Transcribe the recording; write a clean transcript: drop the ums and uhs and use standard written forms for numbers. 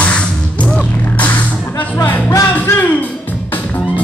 That's right, round two.